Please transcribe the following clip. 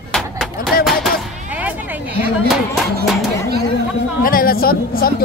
Ente wae terus. Cái này nhẹ hơn. Cái này là xóm.